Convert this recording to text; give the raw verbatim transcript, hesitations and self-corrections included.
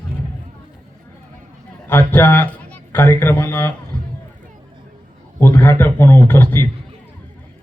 आजच्या कार्यक्रमाला उद्घाटक म्हणून उपस्थित.